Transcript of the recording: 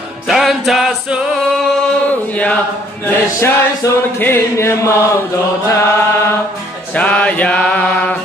တန်တာဆုံးရာ နက်ရှိုင်းဆုံး ခင်မျက်မှောက်တော်သာ ချရာ။